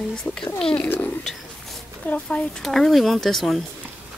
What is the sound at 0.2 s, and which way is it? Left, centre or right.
Speech, centre.